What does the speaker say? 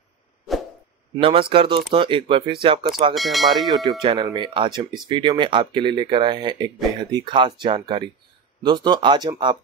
नमस्कार दोस्तों, एक बार फिर से आपका स्वागत है हमारे YouTube channel में। आज हम इस वीडियो में आपके लिए लेकर आए हैं एक बेहद ही खास जानकारी। दोस्तों आज हम आप।